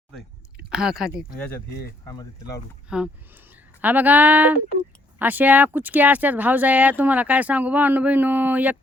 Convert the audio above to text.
हा, खाते. याच्यात हे हा मध्ये ते लाडू. हा, हा बघा, अशा कुचक्या असतात भावजाया. तुम्हाला काय सांगू भावनो बहिणो, एक.